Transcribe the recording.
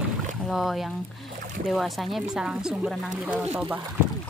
Kalau yang dewasanya bisa langsung berenang di Danau Toba.